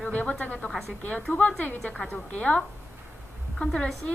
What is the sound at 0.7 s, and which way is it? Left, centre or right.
A woman's voice, centre.